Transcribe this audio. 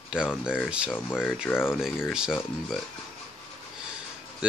Down there somewhere drowning or something, but.